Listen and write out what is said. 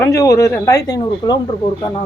குறைஞ்ச ஒரு 2500 கிலோமீட்டருக்கு ஒருக்கா நான்.